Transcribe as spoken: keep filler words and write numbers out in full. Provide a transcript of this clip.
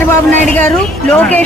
చంద్రబాబు నాయుడు గారు, లోకేష్.